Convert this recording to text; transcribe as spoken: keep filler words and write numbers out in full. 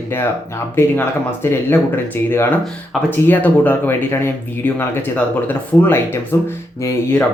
അപ്ഡേറ്റുകളൊക്കെ മസ്റ്റിൽ എല്ലാ കൂട്ടരും ചെയ്ത് കാണും. അപ്പോൾ ചെയ്യാത്ത കൂട്ടുകാർക്ക് വേണ്ടിയിട്ടാണ് ഞാൻ വീഡിയോകളൊക്കെ ചെയ്തത്. അതുപോലെ തന്നെ ഫുൾ ഐറ്റംസും ഞാൻ ഈ ഒരു.